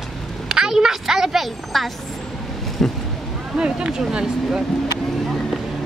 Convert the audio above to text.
კაი მასწავლებელი გვყავს. მე ვითომ ჟურნალისტი ვარ.